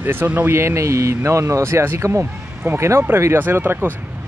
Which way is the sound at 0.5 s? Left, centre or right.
Right.